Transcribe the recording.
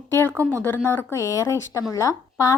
കുട്ടികൾക്കും മുതിർന്നവർക്കും ഏറെ ഇഷ്ടമുള്ള.